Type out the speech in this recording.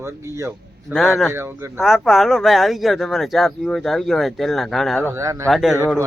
વર્ગી જાવ. ના ના, આ પણ હાલો ભાઈ, આવી ગયો. તમારે ચા પીવો હોય તો આવી ગયો ભાઈ, તેલના ઘાણે. હાલો, ભાડેર રોડ.